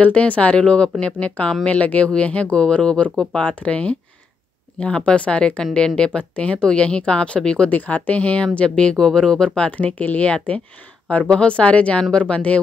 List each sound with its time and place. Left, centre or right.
0.1 s speech: left
5.6 s speech: centre
7.7 s speech: left; by 9.5 s centre
9.6 s speech: left